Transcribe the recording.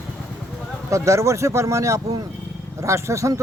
तर दरवर्षीप्रमाणे आपण राष्ट्रसंत.